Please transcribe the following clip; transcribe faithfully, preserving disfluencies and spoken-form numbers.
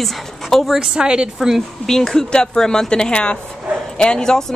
He's overexcited from being cooped up for a month and a half, and he's also